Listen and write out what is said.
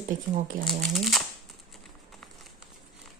Packing होके आया है।